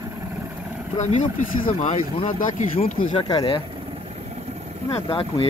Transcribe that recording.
Pra mim não precisa mais. Vou nadar aqui junto com os jacaré. Vou nadar com